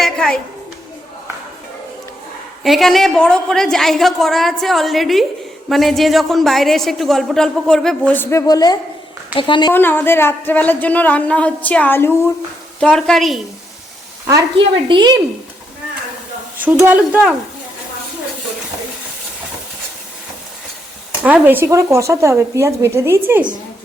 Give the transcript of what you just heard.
দেখাই, এখানে বড় করে জায়গা করা আছে অলরেডি, মানে যে যখন বাইরে এসে একটু গল্প টল্প করবে বসবে বলে। এখানে এখন আমাদের রাত্রেবেলার জন্য রান্না হচ্ছে আলুর তরকারি। আর কি হবে? ডিম? শুধু আলুর দম? আর বেশি করে কষাতে হবে। পেঁয়াজ বেটে দিয়েছিস?